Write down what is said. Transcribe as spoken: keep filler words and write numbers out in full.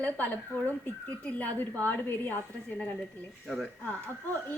പലപ്പോഴും ടിക്കറ്റ് ഇല്ലാതെ ഒരുപാട് പേര് യാത്ര ചെയ്യുന്ന കണ്ടിട്ടില്ലേ? അതെ. ആ, അപ്പോൾ.